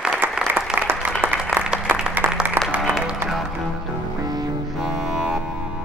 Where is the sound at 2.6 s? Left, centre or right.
Right.